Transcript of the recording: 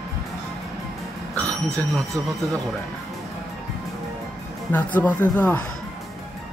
完全夏バテだこれ。夏バテだ。